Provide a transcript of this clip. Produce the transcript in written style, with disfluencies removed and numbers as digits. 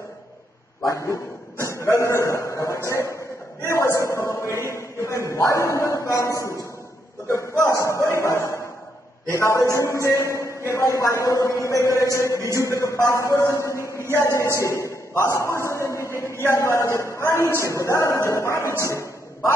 વાયુ રંધ્ર દ્વારા, બરાબર છે? બે વસ્તુ ખબર પડી કે ભાઈ વાયુરંધ્રનું કામ શું છે. તો કે ફર્સ્ટ ફરી પાછું એક આપણે જોયું છે કે ભાઈ વાયુઓનો વિનિમય કરે છે. બીજું કે બાષ્પોત્સર્જનની ક્રિયા જે છે, બાષ્પોત્સર્જનની જે ક્રિયા દ્વારા જે પાણી છે, વધારાનું જે પાણી છે.